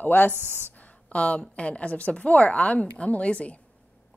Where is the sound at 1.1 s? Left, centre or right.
Left.